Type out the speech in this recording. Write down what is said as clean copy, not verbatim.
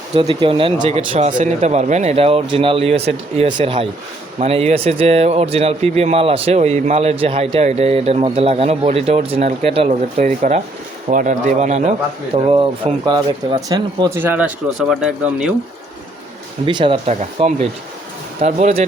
যদি কেউ নেন, জ্যাকেট সহ আছে, নিতে পারবেন। এটা অরিজিনাল ইউএসএর হাই, মানে ইউএসএ যে অরিজিনাল পিপিএ মাল আসে, ওই মালের যে হাইটা, এটার মধ্যে লাগানো। বডিটা অরিজিনাল ক্যাটালগের তৈরি করা, অর্ডার দিয়ে বানানো। তো ফোম করা দেখতে পাচ্ছেন। 25-28 ক্রস ওভারটা একদম নিউ, 20,000 টাকা কমপ্লিট। তারপরে যে